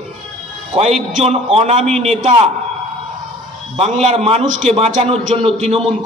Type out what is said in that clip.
কয়েকজন অনামী নেতা বাংলার মানুষকে বাঁচানোর জন্য তৃণমূল।